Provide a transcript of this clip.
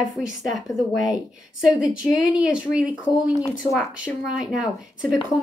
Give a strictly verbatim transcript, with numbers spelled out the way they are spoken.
Every step of the way. So the journey is really calling you to action right now to become